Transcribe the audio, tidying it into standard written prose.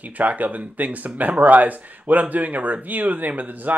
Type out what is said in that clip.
Keep track of and things to memorize when I'm doing a review, the name of the design.